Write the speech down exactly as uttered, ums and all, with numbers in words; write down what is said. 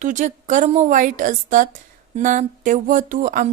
तुझे कर्म वाईट असतात ना, तेव्हा तू.